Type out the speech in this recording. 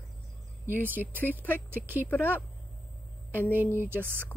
Use your toothpick to keep it up, and then you just